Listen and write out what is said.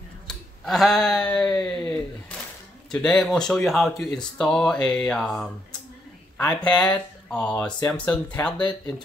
Hi! Today I'm going to show you how to install a iPad or Samsung tablet into